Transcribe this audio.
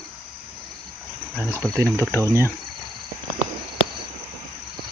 Nah, ini seperti ini bentuk daunnya.